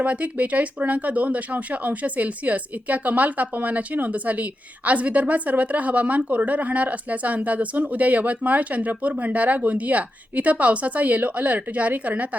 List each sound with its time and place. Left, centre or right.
0.0 s speech: right